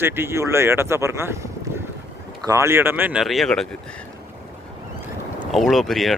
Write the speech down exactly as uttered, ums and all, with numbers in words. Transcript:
சொசைட்டிக்கு உள்ள இடத்த பாருங்க, காலி இடமே நிறைய கிடக்கு. அவ்வளோ பெரிய.